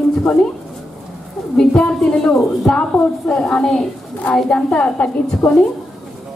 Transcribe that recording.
విద్యార్థినులు డ్రాప్అవుట్స్ అనే ఇదంతా తగ్గించుకొని.